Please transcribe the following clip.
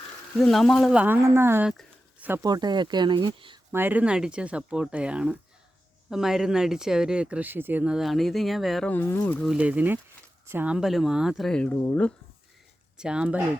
ഇത് നമ്മൾ വാങ്ങുന്ന സപ്പോട്ടയൊക്കെ ആണെങ്കിൽ മരുന്നടിച്ച സപ്പോട്ടയാണ്. മരുന്നടിച്ച് അവർ കൃഷി ചെയ്യുന്നതാണ്. ഇത് ഞാൻ വേറെ ഒന്നും ഇടൂല, ഇതിന് ചാമ്പൽ മാത്രമേ ഇടുകയുള്ളൂ. ചാമ്പൽ.